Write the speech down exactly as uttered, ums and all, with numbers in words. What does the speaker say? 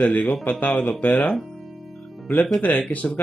Λίγο, πατάω εδώ πέρα, βλέπετε, και σε βγάζει.